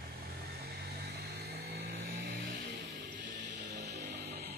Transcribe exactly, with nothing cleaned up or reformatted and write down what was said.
(no speech)